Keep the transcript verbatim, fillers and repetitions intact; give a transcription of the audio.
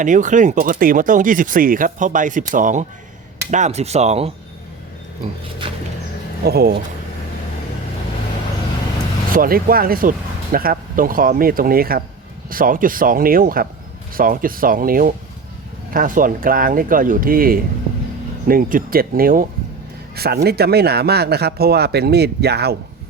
นิ้วครึ่งปกติมันต้อง ยี่สิบสี่ ครับ เพราะใบ สิบสอง ด้าม สิบสอง โอ้โห ส่วนที่กว้างที่สุดนะครับ ตรงคอมีดตรงนี้ครับ สองจุดสอง นิ้วครับ สองจุดสอง นิ้ว ถ้าส่วนกลางนี่ก็อยู่ที่ หนึ่งจุดเจ็ด นิ้ว สันนี่จะไม่หนามากนะครับ เพราะว่าเป็นมีดยาว